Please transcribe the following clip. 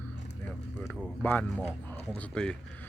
เนี่ยเบอร์โทรบ้านหมอกโฮมสเตย์